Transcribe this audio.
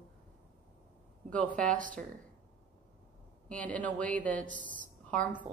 go faster and in a way that's harmful.